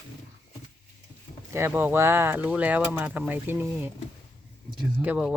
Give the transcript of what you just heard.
แกบอกว่ารู้แล้วว่ามาทำไมที่นี่ แกบอก